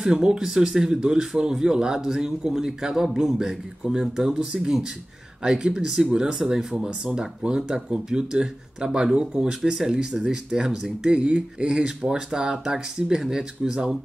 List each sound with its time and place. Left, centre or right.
0.0 s speech: centre